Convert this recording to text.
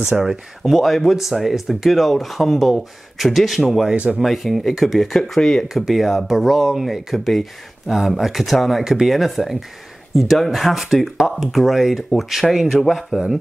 And what I would say is the good old humble traditional ways of making, it could be a kukri, it could be a barong, it could be a katana, it could be anything. You don't have to upgrade or change a weapon.